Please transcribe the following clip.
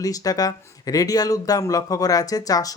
টাকা। রেডি আলুর দাম লক্ষ্য করা আছে 400।